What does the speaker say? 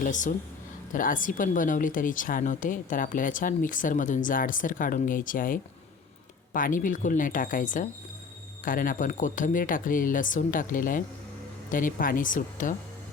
लसूण. तर अशी पण बनवली तरी छान होते. तर आपल्याला छान मिक्सरमधून जाडसर काढून घ्यायची आहे. पाणी बिलकुल नाही टाकायचं, कारण आपण कोथिंबीर टाकलेली, लसूण टाकलेलं आहे, त्याने पाणी सुटतं.